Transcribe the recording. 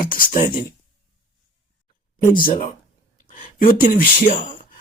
ಪ್ರಾರ್ಥಿಸ್ತಾ ಇದ್ದೀನಿ. Praise the Lord. ಇವತ್ತಿನ ವಿಷಯ.